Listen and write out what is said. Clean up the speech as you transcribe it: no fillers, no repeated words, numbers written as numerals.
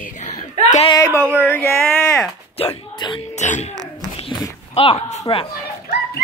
Game over, yeah! Dun, dun, dun. Oh, crap.